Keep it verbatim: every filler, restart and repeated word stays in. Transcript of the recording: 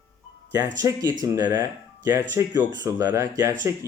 Gerçek yetimlere, gerçek yoksullara, gerçek